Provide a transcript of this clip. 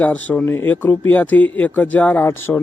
401 રૂપિયાથી 1800.